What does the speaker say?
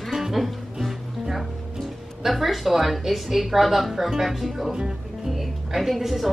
Yep. The first one is a product from PepsiCo. Okay. I think this is